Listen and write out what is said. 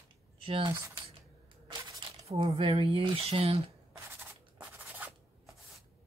Just for variation.